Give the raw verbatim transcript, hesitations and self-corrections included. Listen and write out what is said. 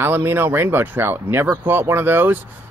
Palomino rainbow trout. Never caught one of those.